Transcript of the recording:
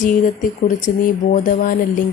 ജീവിതത്തെക്കുറിച്ച് നീ ബോധവാനല്ലെങ്കിൽ.